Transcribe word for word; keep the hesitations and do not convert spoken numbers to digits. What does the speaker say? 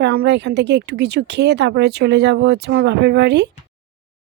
আমরা এখান থেকে একটু কিছু খেয়ে তারপরে চলে যাব হচ্ছে আমার বাপের বাড়ি।